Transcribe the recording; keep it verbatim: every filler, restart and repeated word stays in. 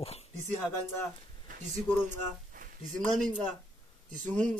Disi hakanca, disi koronca, disi nqaninca, disi hun.